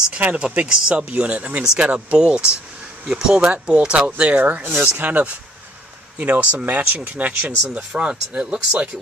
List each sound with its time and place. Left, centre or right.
0.2 s speech: right
0.7 s speech: centre
3.4 s speech: right